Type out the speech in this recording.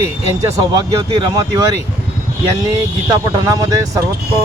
यांच्या सौभाग्यवती रमा तिवारी यांनी गीता पठणामध्ये सर्वोत्कृष्ट.